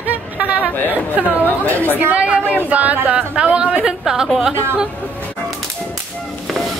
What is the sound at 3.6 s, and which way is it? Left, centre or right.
A woman's voice, centre.